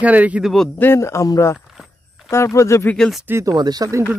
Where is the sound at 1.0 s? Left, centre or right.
Left.